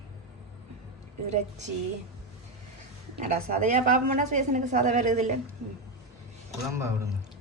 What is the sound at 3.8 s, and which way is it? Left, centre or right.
A woman's voice, right.